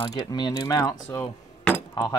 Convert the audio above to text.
Getting me a new mount, so I'll